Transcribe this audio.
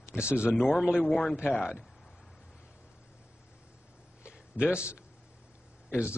This is a normally worn pad. This is